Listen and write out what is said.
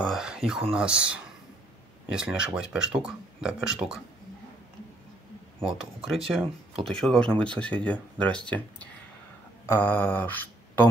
Их у нас, если не ошибаюсь, 5 штук. Да, 5 штук. Вот укрытие. Тут еще должны быть соседи. Здрасте. А что